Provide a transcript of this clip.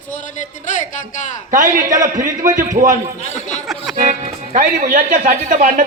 चोराला येतील रे काका. काही नाही, त्याला फ्रीज मध्ये ठेवू आम्ही. अरे गार पडलं. काही नाही भाऊ, याच्यासाठी तर भांडण.